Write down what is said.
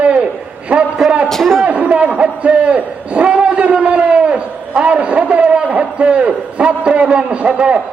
শতকরা 83 ভাগ হচ্ছে শ্রমজীবী মানুষ, আর 17 ভাগ হচ্ছে ছাত্র এবং।